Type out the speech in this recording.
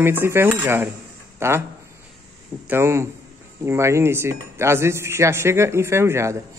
Se enferrujarem, tá? Então, imagine isso, às vezes já chega enferrujada.